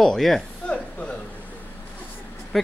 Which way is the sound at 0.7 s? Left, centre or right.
Left.